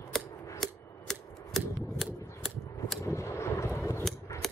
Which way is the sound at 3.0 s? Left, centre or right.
Left.